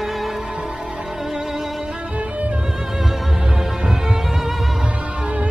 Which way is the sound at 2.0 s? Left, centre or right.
Right.